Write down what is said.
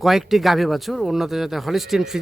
কয়েকটি গাভী বাছুর উন্নত জাতের হলিস্টিন।